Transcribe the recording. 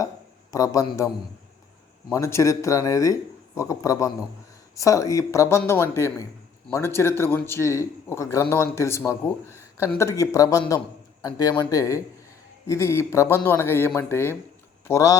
ప్రబంధం. మనుచరిత్ర అనేది ఒక ప్రబంధం. సార్, ఈ ప్రబంధం అంటే ఏమి? మనుచరిత్ర గురించి ఒక గ్రంథం అని తెలుసు మాకు, కానీ ఇంతటికి ఈ ప్రబంధం అంటే ఏమంటే, ఇది ఈ ప్రబంధం అనగా ఏమంటే పురా.